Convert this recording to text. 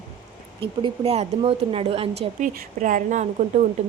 ఇప్పుడిప్పుడే అర్థమవుతున్నాడు అని చెప్పి ప్రేరణ అనుకుంటూ ఉంటుంది.